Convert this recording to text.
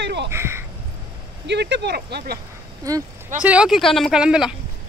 போயிருவோம். இங்க விட்டு போறோம், வாப்பலாம். சரி ஓகேக்கா, நம்ம கிளம்பலாம்.